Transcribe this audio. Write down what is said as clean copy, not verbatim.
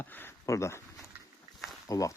Burada o vaxt.